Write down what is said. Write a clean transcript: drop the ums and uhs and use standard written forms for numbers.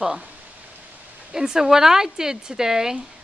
And so what I did today